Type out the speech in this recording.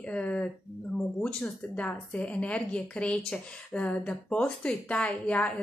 Mogućnost da se energije kreće, da postoji taj, ja.